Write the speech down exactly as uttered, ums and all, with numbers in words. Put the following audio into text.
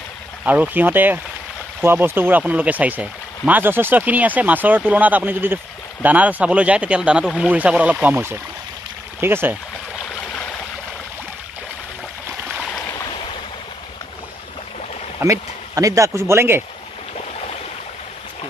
আৰু সিহঁতে খোৱা বস্তুবোৰ আপোনালোকে চাইছে। মাছ যথেষ্টখিনি আছে। মাছৰ তুলনাত আপুনি যদি দানা চাবলৈ যায়, তেতিয়াহ'লে দানাটো মোৰ হিচাপত অলপ কম হৈছে। ঠিক আছে। अमित, अनित दा कुछ बोलेंगे?